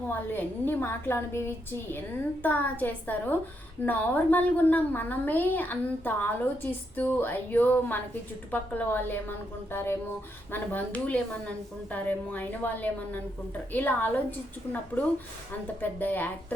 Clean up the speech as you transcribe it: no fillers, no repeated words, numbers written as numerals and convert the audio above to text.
వాళ్ళు ఎన్ని మాటలు అనుభవించి ఎంత చేస్తారో, నార్మల్గా ఉన్న మనమే అంత ఆలోచిస్తూ అయ్యో మనకి చుట్టుపక్కల వాళ్ళు ఏమనుకుంటారేమో, మన బంధువులు ఏమని అనుకుంటారేమో, అయిన వాళ్ళు ఏమని అనుకుంటారు, ఇలా ఆలోచించుకున్నప్పుడు అంత పెద్ద యాక్టర్.